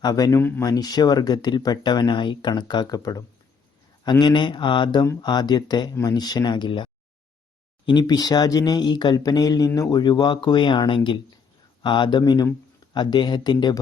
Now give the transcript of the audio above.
അവനും മനുഷ്യവർഗത്തിൽപ്പെട്ടവനായി കണക്കാക്കപ്പെടും. അങ്ങനെ ആദം ആദ്യത്തെ മനുഷ്യനാകില്ല. ഇനി പിശാചിനെ ഈ കൽപ്പനയിൽ നിന്ന് ഒഴിവാക്കുകയാണെങ്കിൽ ആദമിനും അദ്ദേഹത്തിന്റെ